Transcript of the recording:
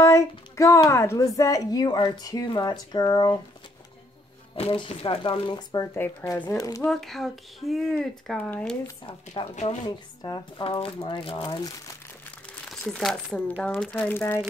My God, Lizette, you are too much, girl. And then she's got Dominique's birthday present. Look how cute, guys. I'll put that with Dominique's stuff. Oh my God. She's got some Valentine baggies.